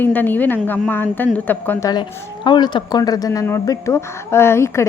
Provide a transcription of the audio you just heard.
ನೀವೇ ನಂಗೆ ಅಮ್ಮ ಅಂತಂದು ತಪ್ಕೊತಾಳೆ. ಅವಳು ತಪ್ಕೊಂಡಿರೋದನ್ನು ನೋಡಿಬಿಟ್ಟು ಈ ಕಡೆ.